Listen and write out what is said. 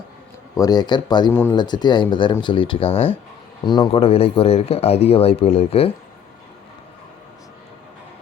ஒரு ஏக்கர் 13,50,000 சொல்லிகிட்ருக்காங்க. இன்னும் கூட விலை குறையிறதுக்கு அதிக வாய்ப்புகள் இருக்குது.